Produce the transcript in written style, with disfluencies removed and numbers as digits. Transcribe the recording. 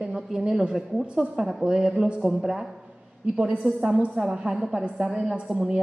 No tiene los recursos para poderlos comprar y por eso estamos trabajando para estar en las comunidades.